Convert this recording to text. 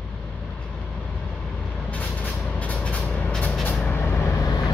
(no speech)